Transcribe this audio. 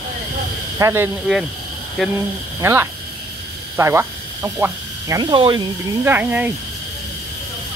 Hét lên Uyên, chân ngắn lại. Dài quá, không qua. Ngắn thôi, đừng dài ngay.